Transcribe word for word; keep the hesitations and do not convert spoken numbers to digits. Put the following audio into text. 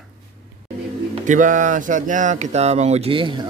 Tiba saatnya kita menguji.